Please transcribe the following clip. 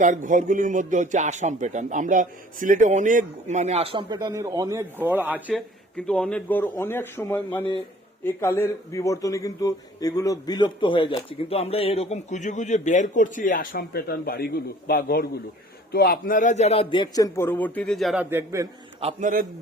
তার ঘরগুলোর মধ্যে হচ্ছে আসাম প্যাটার্ন। আমরা সিলেটে অনেক মানে আসাম প্যাটার্নের অনেক ঘর আছে, কিন্তু অনেক ঘর অনেক সময় মানে এ কালের বিবর্তনে কিন্তু এগুলো বিলুপ্ত হয়ে যাচ্ছে। কিন্তু আমরা এরকম খুঁজে খুঁজে বের করছি এই আসাম প্যাটার্ন বাড়িগুলো বা ঘরগুলো। তো আপনারা যারা দেখছেন, পরবর্তীতে যারা দেখবেন, আপনারা।